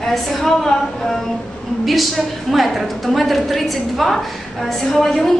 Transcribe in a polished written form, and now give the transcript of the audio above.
Сягала більше метра, тобто метр 32 сягала ялинка.